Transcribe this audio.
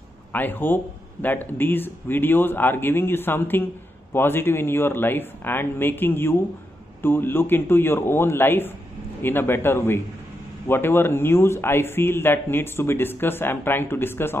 I hope that these videos are giving you something positive in your life and making you to look into your own life in a better way. Whatever news I feel that needs to be discussed, I am trying to discuss.